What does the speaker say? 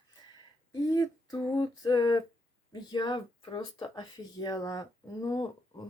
І тут я просто офигела. Ну,